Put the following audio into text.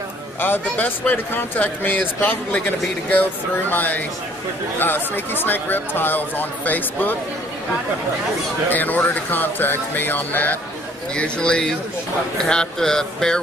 The best way to contact me is probably going to be to go through my Sneaky Snake Reptiles on Facebook in order to contact me on that. Usually I have to bear